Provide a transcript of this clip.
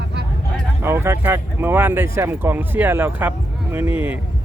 เอาคักๆเมื่อวานได้แชมป์กองเชียร์แล้วครับมื้อนี้